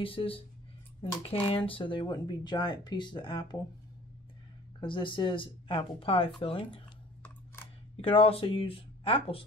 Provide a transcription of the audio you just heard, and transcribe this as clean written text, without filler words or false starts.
Pieces in the can so they wouldn't be giant pieces of apple, because this is apple pie filling. You could also use applesauce.